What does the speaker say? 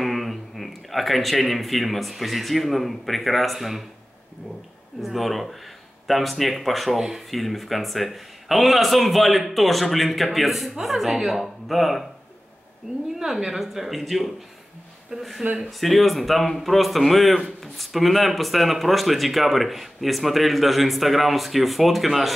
Окончанием фильма, с позитивным, прекрасным. Вот. Да. Здорово. Там снег пошел в фильме в конце. А у нас он валит тоже, блин, капец. Он до сих пор идет? Да. Не надо меня расстраивать. Идет. Серьезно, там просто мы вспоминаем постоянно прошлый декабрь и смотрели даже инстаграмовские фотки наши.